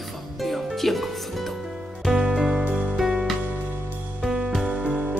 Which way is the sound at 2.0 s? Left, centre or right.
Centre.